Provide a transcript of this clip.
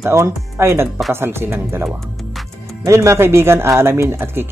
Taon ay nagpakasal silang dalawa. Ngayon mga kaibigan, aalamin at